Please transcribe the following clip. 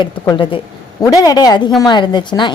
எடுத்துக்கொள்றது. உடல் எடை அதிகமாக இருந்துச்சுன்னா.